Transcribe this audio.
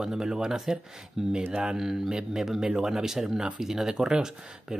Cuándo me lo van a hacer, me lo van a avisar en una oficina de correos, pero.